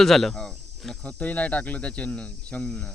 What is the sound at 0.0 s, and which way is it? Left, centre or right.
Cricket, centre.